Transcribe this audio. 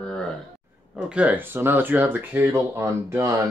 Alright. Okay, so now that you have the cable undone,